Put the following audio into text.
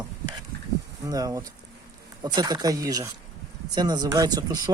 Да, от. Оце така їжа. Це називається тушонка.